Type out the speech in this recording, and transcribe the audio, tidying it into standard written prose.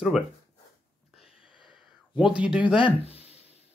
through it. What do you do then?